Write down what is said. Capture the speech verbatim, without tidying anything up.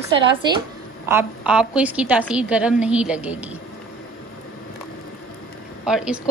इस तरह से आप आपको इसकी तासीर गर्म नहीं लगेगी। और इसको।